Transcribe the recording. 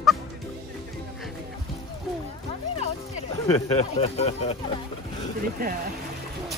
豆が落ちてる。釣れた。